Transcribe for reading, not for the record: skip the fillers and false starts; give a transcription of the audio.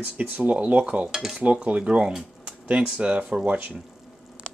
It's local. It's locally grown. Thanks for watching.